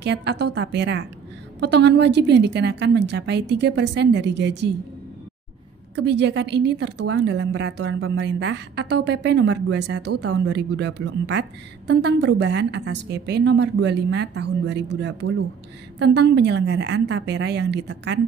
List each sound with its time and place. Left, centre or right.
0.0 s a woman's voice: right
5.9 s a woman's voice: right